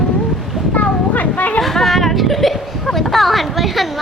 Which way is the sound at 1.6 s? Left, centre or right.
Centre.